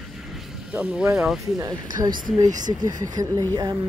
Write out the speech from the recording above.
that I'm aware of, you know, close to me significantly.